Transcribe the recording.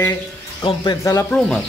Compensar la pluma.